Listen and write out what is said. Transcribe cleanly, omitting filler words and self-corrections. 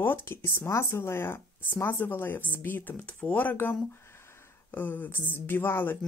И смазывала я взбитым творогом, взбивала.